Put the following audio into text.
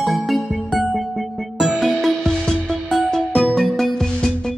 (no speech)